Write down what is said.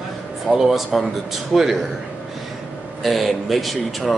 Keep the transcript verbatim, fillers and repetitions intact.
Follow us on the Twitter and make sure you turn on.